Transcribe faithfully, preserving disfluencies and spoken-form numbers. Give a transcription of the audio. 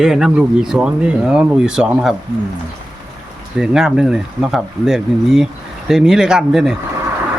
น้ำลูกอีกสองนี่ เออลูกอีกสองนะครับ อืม เลขงามนึงนี่เนาะครับเลขนี้เลขนี้เลขอันเด้อนี่